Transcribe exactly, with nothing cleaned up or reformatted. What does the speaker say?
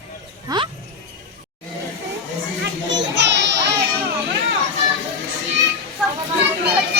হ্যাঁ।